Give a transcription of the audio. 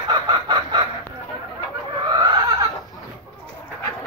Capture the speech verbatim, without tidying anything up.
(no speech)